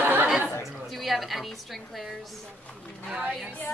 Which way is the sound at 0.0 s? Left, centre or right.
Right.